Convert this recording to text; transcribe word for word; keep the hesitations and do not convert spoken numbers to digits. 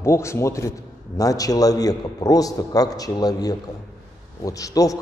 Бог смотрит на человека, просто как человека. Вот что в